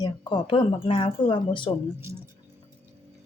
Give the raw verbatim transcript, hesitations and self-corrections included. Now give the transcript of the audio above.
ดี๋ยวขอเพิ่มบักนาวคือว่าบ่สมนะพี่น้อง